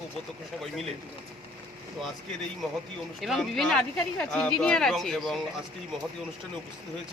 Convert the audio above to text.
উপাধ্যক্ষ সবাই মিলে। তো আজকের এই মহতী অনুষ্ঠান এবং বিভিন্ন আধিকারিক আছে, ইঞ্জিনিয়ার আছে। এবং আজকে এই মহতী অনুষ্ঠানে উপস্থিত হয়েছে।